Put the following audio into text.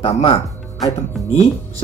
Pertama, item ini bisa